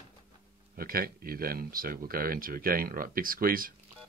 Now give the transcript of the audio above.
Okay, you then, so we'll go into again, right, big squeeze.